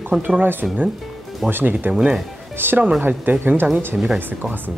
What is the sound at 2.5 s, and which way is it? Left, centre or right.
Speech, right.